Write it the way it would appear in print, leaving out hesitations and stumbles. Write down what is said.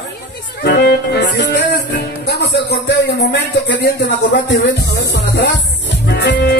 Si ustedes damos el conteo y el momento que vienten la corbata y ven a ver para atrás.